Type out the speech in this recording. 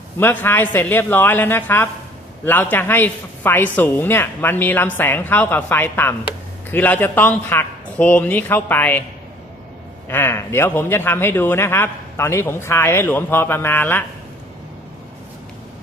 เมื่อคลายเสร็จเรียบร้อยแล้วนะครับ เราจะให้ไฟสูงเนี่ยมันมีลำแสงเท่ากับไฟต่ำคือเราจะต้องผลักโคมนี้เข้าไป เดี๋ยวผมจะทำให้ดูนะครับ ตอนนี้ผมคลายไว้หลวมพอประมาณละ